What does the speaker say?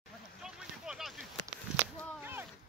Just win the ball, that's it.